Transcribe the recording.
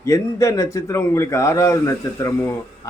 எந்த நட்சத்திரம் உங்களுக்கு ஆறாவது நட்சத்திரமோ.